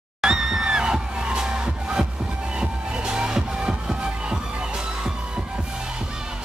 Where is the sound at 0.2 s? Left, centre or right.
Centre.